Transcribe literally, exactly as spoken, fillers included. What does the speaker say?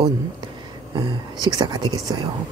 온 어, 식사가 되겠어요.